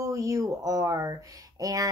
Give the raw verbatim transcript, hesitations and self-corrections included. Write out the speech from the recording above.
You are. And